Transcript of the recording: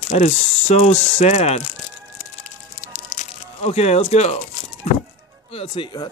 That is so sad. Okay, let's go. Let's see.